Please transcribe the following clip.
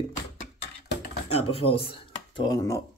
Ebenfalls hier noch.